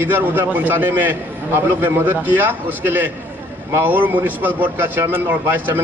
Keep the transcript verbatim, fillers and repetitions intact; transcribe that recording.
इधर उधर पहुंचाने में आप लोग ने मदद किया, उसके लिए माहौर म्युनिसिपल बोर्ड का चेयरमैन और वाइस चेयरमैन।